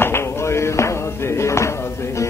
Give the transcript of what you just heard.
Oy nazê nazê.